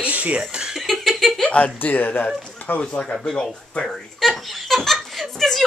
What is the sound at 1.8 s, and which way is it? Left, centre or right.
Speech, left.